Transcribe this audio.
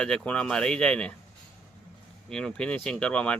જે ખૂણામાં રહી જાય ને એનું ફિનિશિંગ કરવા માટે.